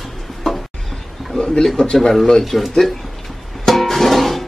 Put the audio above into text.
അപ്പോൾ ഇതിൽ കുറച്ച് വെള്ളം ഒഴിച്ചു കൊടുത്ത്.